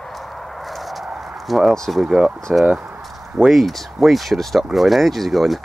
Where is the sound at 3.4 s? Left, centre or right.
Centre.